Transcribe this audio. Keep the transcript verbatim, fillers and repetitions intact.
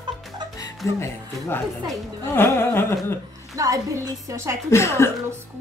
Demente, guarda. Sei demente. No, è bellissimo, cioè tutto lo, lo scudo.